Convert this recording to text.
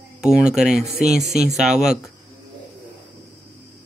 पूर्ण करें। सिंह सिंह सावक।